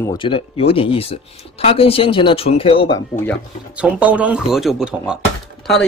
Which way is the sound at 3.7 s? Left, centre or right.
Centre.